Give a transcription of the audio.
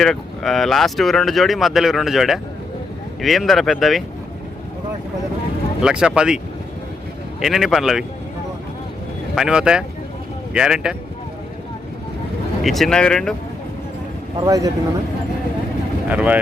Last రెండు జోడి, మధ్యలో రెండు జోడా. ఇవేం ధర పెద్దవి? 1,10,000. ఎన్ని పనులు అవి? పని పోతాయా? గ్యారంటీ? ఈ చిన్నవి రెండు? 60 చెప్పిందన్న. 60.